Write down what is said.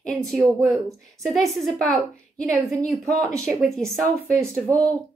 into your world. So this is about, you know, the new partnership with yourself, first of all.